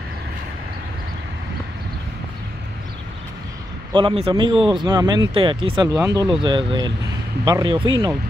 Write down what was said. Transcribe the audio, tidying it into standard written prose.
Hola mis amigos, nuevamente aquí saludándolos desde el Barrio Fino.